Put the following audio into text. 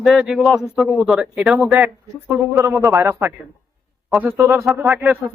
যেগুলো অসুস্থ কবুতর, এটার মধ্যে এক সুস্থ কবুতরের মধ্যে ভাইরাস থাকে, অসুস্থতার সাথে থাকলে সুস্থ।